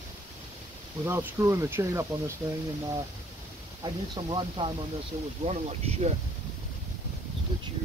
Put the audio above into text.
Without screwing the chain up on this thing, and I need some run time on this. It was running like shit. Let's get you.